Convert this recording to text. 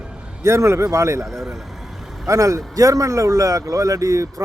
ஜெர்மனியில் போய் வாழ இயலாது அவர்களை. ஆனால் ஜெர்மனில் உள்ள ஆக்களோ இல்லாட்டி